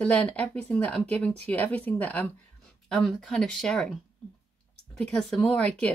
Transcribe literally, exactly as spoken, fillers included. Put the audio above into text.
To learn everything that I'm giving to you, everything that I'm, I'm kind of sharing. Because the more I give,